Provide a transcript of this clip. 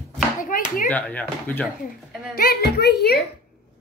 Like right here? Yeah, good job. And then Dad, like right here?